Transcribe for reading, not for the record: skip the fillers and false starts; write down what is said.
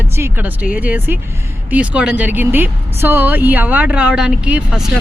వచ్చి ఇక్కడ స్టే చేసి తీసుకోవడం జరిగింది. సో ఈ అవార్డు రావడానికి ఫస్ట్.